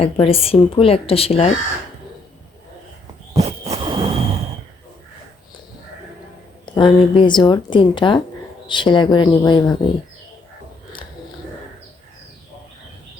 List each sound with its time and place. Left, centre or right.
0.0 s a woman's voice: left
3.4 s a sound: right
6.7 s a woman's voice: left